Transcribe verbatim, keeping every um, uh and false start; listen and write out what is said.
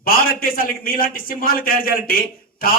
భారతదేశానికి మీలాంటి సింహాలు తయారు చేయాలంటే.